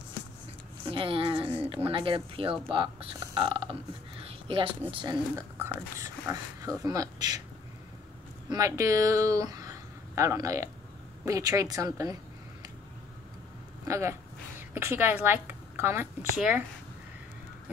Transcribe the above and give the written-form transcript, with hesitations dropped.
And when I get a P.O. box, you guys can send the cards or however much. Might do, I don't know yet. We could trade something. Okay. Make sure you guys like, comment, and share.